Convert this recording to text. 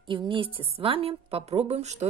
И вместе с вами попробуем, что